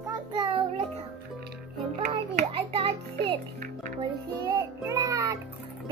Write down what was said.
Go, go, let go. And buddy, I got chips. What is it? Look.